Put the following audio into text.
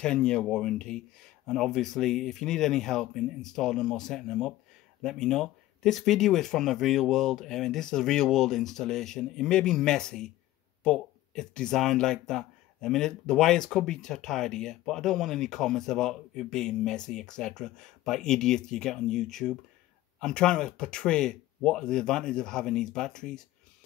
10-year warranty. And obviously, if you need any help in installing them or setting them up, let me know. This video is from the real world, and this is a real world installation. It may be messy, but it's designed like that. I mean, the wires could be tidier, but I don't want any comments about it being messy, etc. by idiots you get on YouTube. I'm trying to portray what are the advantages of having these batteries.